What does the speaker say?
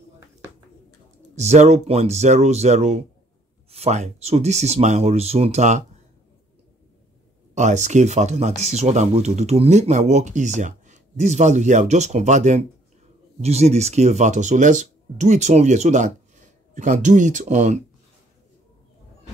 0.005. So this is my horizontal scale factor. Now this is what I'm going to do to make my work easier. This value here, I'll just convert them using the scale factor. So let's do it somewhere so that you can do it on.